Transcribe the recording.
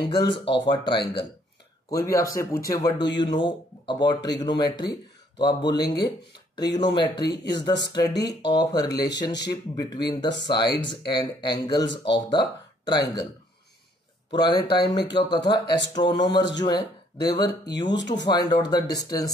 Angles of a triangle. कोई भी आपसे पूछे what do you know about trigonometry, तो आप बोलेंगे trigonometry is the study of relationship between the sides and angles of the triangle. पुराने टाइम में क्या होता था, एस्ट्रोनॉमर्स जो हैं they were used to find out the distance.